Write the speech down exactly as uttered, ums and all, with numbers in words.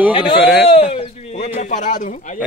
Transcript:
Hugo diferente. O homem é preparado, viu?